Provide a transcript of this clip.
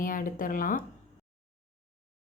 எடுத்துடலாம்.